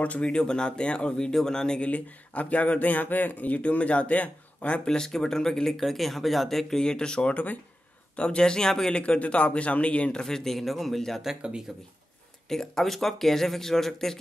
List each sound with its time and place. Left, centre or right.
0.0 s speech: left
1.9 s speech: left
4.8 s speech: centre
6.8 s speech: centre
10.2 s a man's voice: centre
11.2 s speech: centre
12.4 s speech: centre